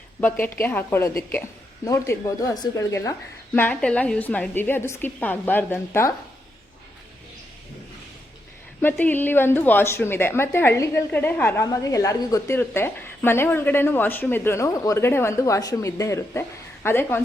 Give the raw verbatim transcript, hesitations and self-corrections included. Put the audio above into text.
ಬಕೆಟ್ಗೆ ಹಾಕೊಳ್ಳೋದಕ್ಕೆ. ನೋಡ್ತಿರ್ಬೋದು, ಹಸುಗಳಿಗೆಲ್ಲ ಮ್ಯಾಟ್ ಎಲ್ಲ ಯೂಸ್ ಮಾಡಿದ್ದೀವಿ, ಅದು ಸ್ಕಿಪ್ ಆಗಬಾರ್ದಂತ. ಮತ್ತು ಇಲ್ಲಿ ಒಂದು ವಾಶ್ರೂಮ್ ಇದೆ. ಮತ್ತು ಹಳ್ಳಿಗಳ ಕಡೆ ಆರಾಮಾಗಿ ಎಲ್ಲರಿಗೂ ಗೊತ್ತಿರುತ್ತೆ, ಮನೆ ಒಳಗಡೆನೂ ವಾಶ್ರೂಮ್ ಇದ್ರೂ ಹೊರಗಡೆ ಒಂದು ವಾಶ್ರೂಮ್ ಇದ್ದೇ ಇರುತ್ತೆ. ಅದೇ.